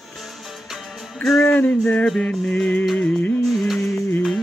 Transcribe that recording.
Grinning there beneath.